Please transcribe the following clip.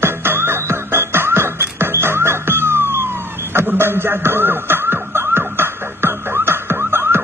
Ampun Bang Jago.